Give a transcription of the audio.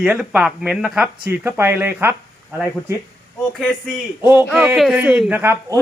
ยหรือปากเหม็นนะครับ ฉีดเข้าไปเลยครับ อะไรคุณชิด OKC โอเคคลีนนะครับ